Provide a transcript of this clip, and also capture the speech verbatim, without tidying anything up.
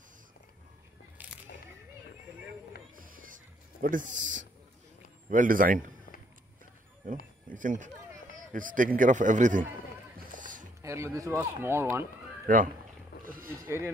But it's well designed. You know, it's in, it's taking care of everything. Earlier this was small one. Yeah. Its area.